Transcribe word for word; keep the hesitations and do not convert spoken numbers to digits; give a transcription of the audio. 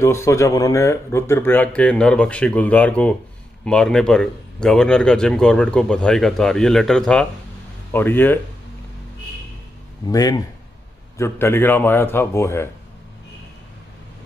दोस्तों, जब उन्होंने रुद्रप्रयाग के नरभक्षी गुलदार को मारने पर गवर्नर का जिम कॉर्बेट को बधाई का तार, ये लेटर था और ये मेन जो टेलीग्राम आया था वो है।